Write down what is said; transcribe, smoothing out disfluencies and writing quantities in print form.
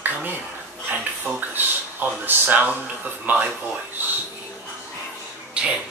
Come in and focus on the sound of my voice. 10.